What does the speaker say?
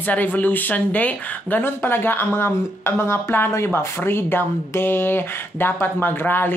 Revolution Day. Ganun talaga ang mga plano niyo ba? Freedom Day, dapat mag-rally.